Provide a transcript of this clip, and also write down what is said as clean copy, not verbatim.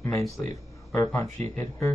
Mainsleeve, whereupon she hid her